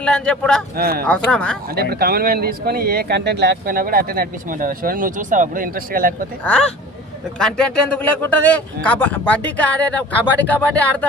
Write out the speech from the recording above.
అని చెప్పుడా అవసరమా? అంటే ఇప్పుడు కామన్ మ్యాన్ తీసుకొని ఏ కంటెంట్ లేకపోయినా కూడా అట్టే నడిపించమంటారు షో. నువ్వు చూస్తావా అప్పుడు ఇంట్రెస్ట్ గా లేకపోతే? కంటెంట్ ఎందుకు లేకుంటది? కబడ్డీకి ఆడే కబడ్డీ కబడ్డీ ఆడతా.